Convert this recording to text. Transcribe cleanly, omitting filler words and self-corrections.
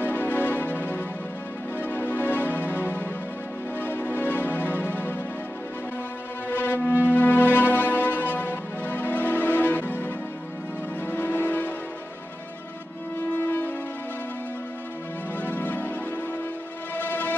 (no speech)